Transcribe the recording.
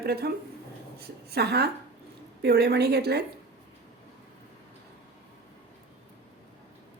प्रथम 6 पिवळे मणी घेतलेत.